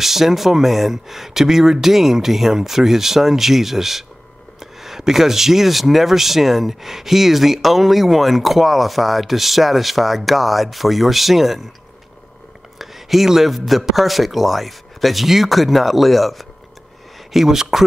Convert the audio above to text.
Sinful man to be redeemed to him through his son Jesus. Because Jesus never sinned, he is the only one qualified to satisfy God for your sin. He lived the perfect life that you could not live. He was